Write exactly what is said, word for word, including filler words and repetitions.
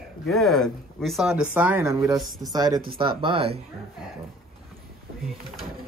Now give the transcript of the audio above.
Good. We saw the sign and we just decided to stop by.